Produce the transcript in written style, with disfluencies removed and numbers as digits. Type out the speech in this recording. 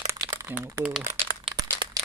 Yang apa.